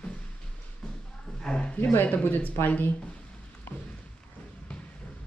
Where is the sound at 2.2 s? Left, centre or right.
Left.